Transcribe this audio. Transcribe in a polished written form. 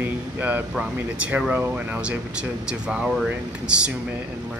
Brought me to tarot, and I was able to devour it and consume it and learn.